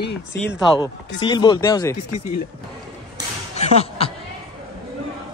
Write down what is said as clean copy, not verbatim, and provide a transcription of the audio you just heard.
Seal था वो, seal बोलते हैं उसे। किसकी सील?